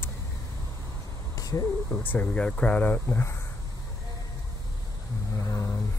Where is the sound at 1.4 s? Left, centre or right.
Left.